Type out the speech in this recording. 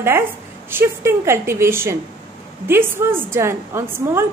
As shifting cultivation. This was done on small